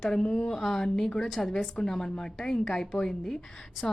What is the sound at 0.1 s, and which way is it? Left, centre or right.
A woman's voice, centre.